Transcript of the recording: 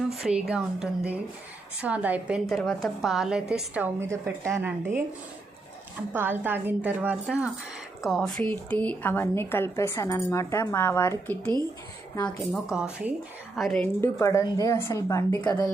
ఫ్రీగా ఉంటుంది. సో అది అయిపోయిన తర్వాత పాలు అయితే స్టవ్ మీద పెట్టానండి. పాలు తాగిన తర్వాత కాఫీ, టీ అవన్నీ కలిపేసాను అనమాట. మా వారికి టీ, నాకేమో కాఫీ. ఆ రెండు పడందే అసలు బండి కదలదు.